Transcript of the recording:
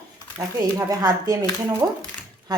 দেখো এইভাবে হাত দিয়ে মেখে নেবো।